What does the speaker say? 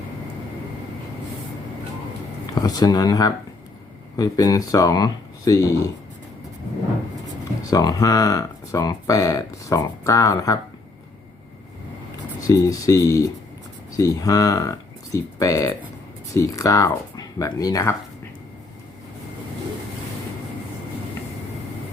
เพราะฉะนั้นครับ ก็จะเป็น2 4 2 5 2 8 2 9นะครับ 4 4 4 5 4 8 4 9แบบนี้นะครับ